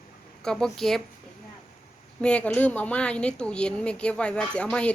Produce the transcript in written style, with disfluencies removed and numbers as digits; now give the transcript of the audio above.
ก็บ่เก็บ แม่ก็ลืมเอามาอยู่ในตู้เย็นแม่เก็บไว้ว่าสิเอามาเฮ็ด